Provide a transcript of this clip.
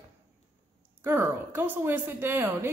Girl, go somewhere and sit down. They